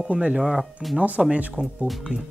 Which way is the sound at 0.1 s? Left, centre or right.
Right.